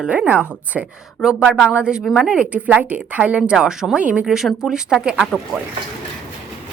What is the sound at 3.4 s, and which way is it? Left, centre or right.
Speech, centre.